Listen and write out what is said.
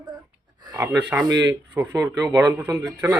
আপনার স্বামী, শ্বশুর কেউ ভরণ পোষণ দিচ্ছে না?